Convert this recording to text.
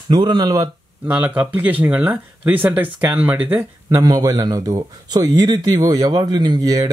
144 ಅಪ್ಲಿಕೇಶನ್ಗಳನ್ನ ರೀಸೆಂಟಾಗಿ ಸ್ಕ್ಯಾನ್ ಮಾಡಿದೆ ನಮ್ಮ ಮೊಬೈಲ್ ಅನ್ನೋದು. ಸೊ ಈ ರೀತಿ ಯಾವಾಗಲೂ ನಿಮ್ಗೆ.